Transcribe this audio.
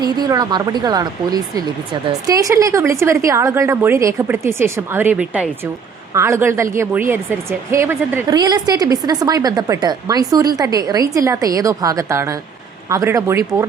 രീതിയിലുള്ള മറുപടികളാണ് പോലീസിന് ലഭിച്ചത്. സ്റ്റേഷനിലേക്ക് വിളിച്ചു വരുത്തിയ ആളുകളുടെ മൊഴി രേഖപ്പെടുത്തിയ ശേഷം അവരെ വിട്ടയച്ചു. ആളുകൾ നൽകിയ മൊഴി അനുസരിച്ച് ഹേമചന്ദ്രൻ റിയൽ എസ്റ്റേറ്റ് ബിസിനസ്സുമായി ബന്ധപ്പെട്ട് മൈസൂരിൽ തന്നെ റേഞ്ച് ഇല്ലാത്ത ഏതോ ഭാഗത്താണ്. അവരുടെ മൊഴി പൂർണ്ണ.